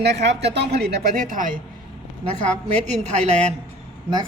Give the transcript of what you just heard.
นะครับ จะต้องผลิตในประเทศไทย นะครับ Made in Thailand นะ